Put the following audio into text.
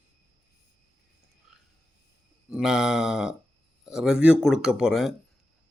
நான் ரிவ்யூ கொடுக்க போகிறேன்.